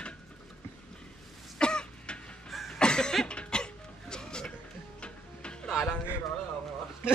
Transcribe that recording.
Đài đang đó là.